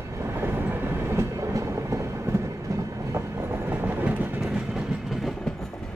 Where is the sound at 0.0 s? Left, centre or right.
Right.